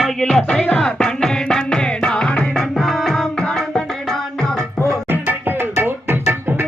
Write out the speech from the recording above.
மகிழ. செய்தார் தன்னே நன்னே நானே நன்னாம் தானே நன்னே நானாம். ஓ. போட்டி.